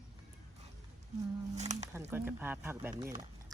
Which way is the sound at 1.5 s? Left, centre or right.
Centre.